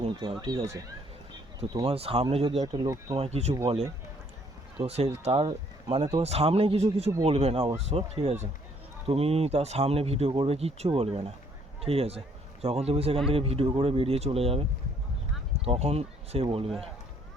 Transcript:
শুনতে হয়, ঠিক আছে। তো তোমার সামনে যদি একটা লোক তোমায় কিছু বলে, তো সে তার মানে তোমার সামনে কিছু কিছু বলবে না অবশ্য, ঠিক আছে। তুমি তার সামনে ভিডিও করবে, কিচ্ছু বলবে না, ঠিক আছে। যখন তুমি সেখান থেকে ভিডিও করে বেরিয়ে চলে যাবে, তখন সে বলবে।